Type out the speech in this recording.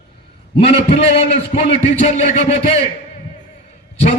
మన పిల్లవాళ్ళ school teacher లేకపోతే.